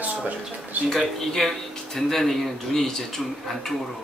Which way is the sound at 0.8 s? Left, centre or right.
Centre.